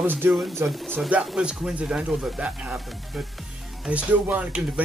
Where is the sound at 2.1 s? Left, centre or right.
Centre.